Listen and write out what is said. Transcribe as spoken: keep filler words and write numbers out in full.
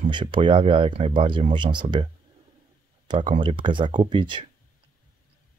Mu się pojawia, jak najbardziej można sobie taką rybkę zakupić.